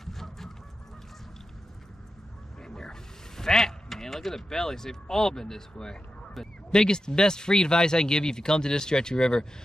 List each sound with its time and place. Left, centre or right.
0.0 s fowl: centre
2.6 s speech: centre